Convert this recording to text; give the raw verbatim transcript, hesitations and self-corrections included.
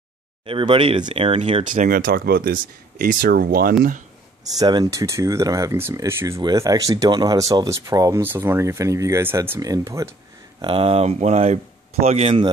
Hey everybody, it is Aaron here. Today I'm going to talk about this Acer One seven two two that I'm having some issues with. I actually don't know how to solve this problem, so I was wondering if any of you guys had some input. Um, when I plug in the